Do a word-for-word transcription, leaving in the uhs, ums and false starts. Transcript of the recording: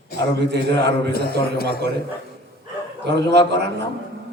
আরবিতে এটা আরবিতে তর্জমা করে, তর্জমা করার নাম।